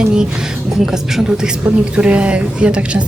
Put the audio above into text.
Gumka z przodu tych spodni, które ja tak często